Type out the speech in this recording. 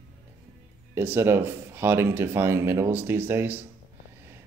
It's sort of hard to find minerals these days.